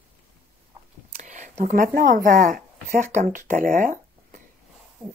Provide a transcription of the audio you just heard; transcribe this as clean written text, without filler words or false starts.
Donc maintenant, on va faire comme tout à l'heure.